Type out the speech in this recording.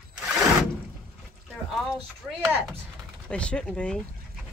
They're all stripped. They shouldn't be.